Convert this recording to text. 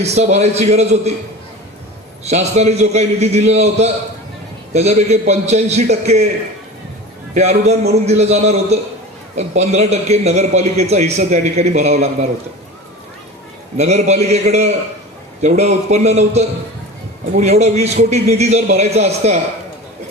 हिस्सा भरायची गरज होती. शासनाने जो काही निधी दिलेला होता त्याच्यापैकी 85% हे अनुदान म्हणून दिलं जाणार होतं, पण 15% नगरपालिकेचा हिस्सा त्या ठिकाणी भरावा लागणार होतं. नगरपालिकेकडं तेवढं उत्पन्न नव्हतं, म्हणून एवढा 20 कोटी निधी जर भरायचा असता.